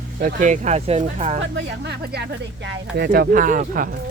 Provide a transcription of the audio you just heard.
โอเคค่ะ เชิญค่ะ เพิ่นบ่อยากมาเพิ่นยานเพิ่นได้ใจค่ะ แม่เจ้าภาพค่ะ